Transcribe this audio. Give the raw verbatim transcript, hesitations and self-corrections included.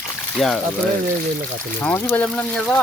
ইয়া। কাতলে। সাহসী পেলাম না নিয়ে যাওয়া।